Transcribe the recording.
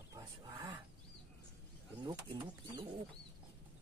Pas, wah. Induk, induk, induk.